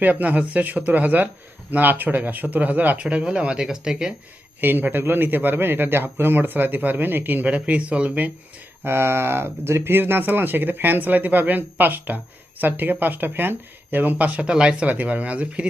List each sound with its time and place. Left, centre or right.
0.0 s speech: right
4.6 s speech: right
8.8 s speech: right